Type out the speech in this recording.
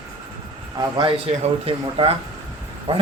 આ ભાઈ છે સૌથી મોટા.